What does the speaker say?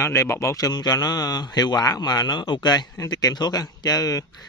Để bọc bảo sum cho nó hiệu quả mà nó ok, nó tiết kiệm thuốc á, chứ.